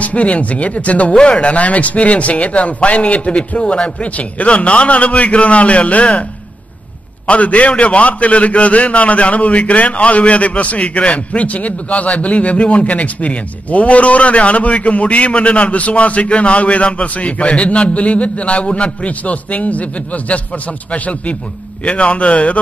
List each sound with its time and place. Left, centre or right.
0.0 s a man's voice: left
1.1 s a man's voice: left
7.2 s a man's voice: left